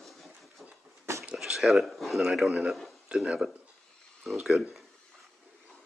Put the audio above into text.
I just had it, and then I didn't have it. That was good.